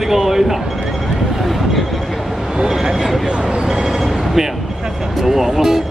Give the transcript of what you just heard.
呢個呢頭咩啊？老王咯。